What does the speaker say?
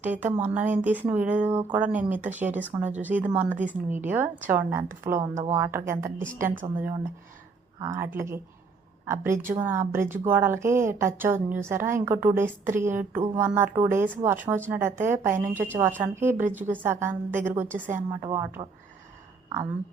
అయితే మొన్న నేను తీసిన వీడియో కూడా నేను మీతో షేర్ చేసుకున్నా చూసి, ఇది మొన్న తీసిన వీడియో చూడండి ఎంత ఫ్లో ఉందో, వాటర్కి ఎంత డిస్టెన్స్ ఉందో చూడండి. వాటికి ఆ బ్రిడ్జ్ గోడలకి టచ్ అవుతుంది చూసారా. ఇంకో 2 days 1 or 2 days వర్షం వచ్చినట్టయితే పైనుంచి వచ్చే వర్షానికి బ్రిడ్జ్ సగం దగ్గరికి వచ్చేసాయి అనమాట వాటర్.